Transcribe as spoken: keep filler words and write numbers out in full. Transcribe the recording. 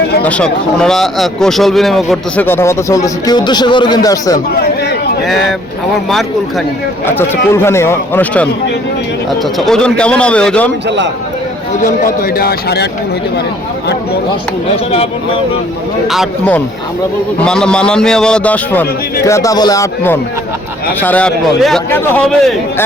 দর্শক, ওনারা আহ, কৌশল বিনিময় করতেছে, কথাবার্তা চলতেছে। কি উদ্দেশ্যে গরু কিনতে আসছেন? হ্যাঁ, আমার মার কুলখানি। আচ্ছা আচ্ছা, কুলখানি অ- অনুষ্ঠান। আচ্ছা আচ্ছা, ওজন কেমন হবে? ওজন? ওজন কত? এটা সাড়ে আট মন হইতে পারে। আট মন, দশ মন, দশ মন। আট মন। মান- মানান মিয়া বলে দশ মন, ক্রেতা বলে আট মন, সাড়ে আট মন। হবে।